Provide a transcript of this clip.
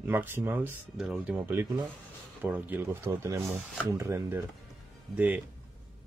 Maximals de la última película. Por aquí al costado tenemos un render de